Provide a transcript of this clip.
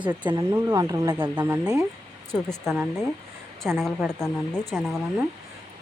వచ్చానండి. ఇప్పుడు వంట రూమ్లోకి వెళ్దామండి, చూపిస్తానండి. శనగలు పెడతానండి. శనగలను.